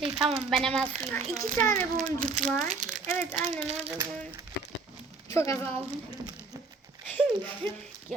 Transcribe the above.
Tamam, ben hemen suyunu İki tane boncuk var. Evet, aynen orada boncuk. Çok az aldım.